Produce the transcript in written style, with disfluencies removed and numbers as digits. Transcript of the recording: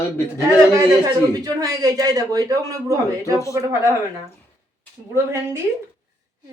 ভেঙে ভেঙে নিয়ে এসেছি। বিচন হয়ে গেছে, এই দেখো, এটাও মনে হয় বুড়ো হবে, এটাও খুব একটা ভালো হবে না, বুড়ো ভেন্ডি।